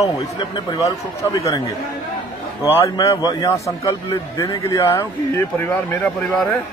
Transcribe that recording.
हूँ, इसलिए अपने परिवार की सुरक्षा भी करेंगे। तो आज मैं यहाँ संकल्प देने के लिए आया हूँ कि ये परिवार मेरा परिवार है।